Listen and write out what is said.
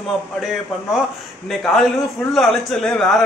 அப்படியே பண்ணோம். இன்னைக்கு காலையிலேருந்து ஃபுல்லு அலைச்சல் வேற.